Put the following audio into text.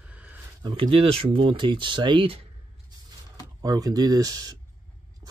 And we can do this from going to each side, or we can do this.